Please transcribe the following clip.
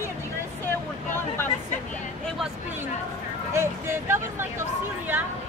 The USA will go and bomb Syria. It was playing. The government of Syria.